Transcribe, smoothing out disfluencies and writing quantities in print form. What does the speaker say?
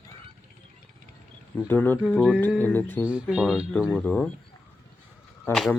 Do not put anything for tomorrow. আগামী।